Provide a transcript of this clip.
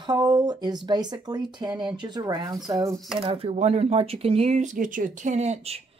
Hole is basically 10 inches around. So, you know, if you're wondering what you can use, get you a 10-inch.